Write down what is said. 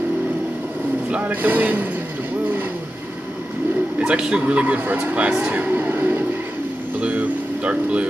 Fly like the wind! Woo! It's actually really good for its class too. Blue, dark blue.